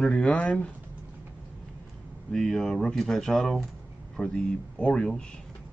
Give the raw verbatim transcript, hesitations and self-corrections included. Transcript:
ninety-nine, the uh, rookie patch auto for the Orioles.